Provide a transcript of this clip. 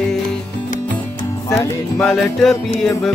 මලෙන් මලට පියඹ.